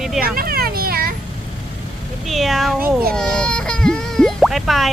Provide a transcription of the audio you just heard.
นิดเดียว ไม่ขนาดนี้นะ นิดเดียวโอ้โห ไปไป